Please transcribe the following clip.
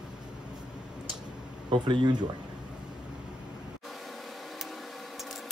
Hopefully you enjoy.